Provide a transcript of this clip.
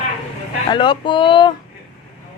ฮัลโหลปู